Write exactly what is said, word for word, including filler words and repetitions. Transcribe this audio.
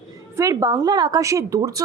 ফের বাংলার আকাশে দুর্যোগ।